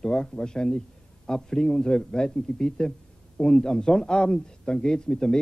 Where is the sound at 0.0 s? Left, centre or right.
Centre.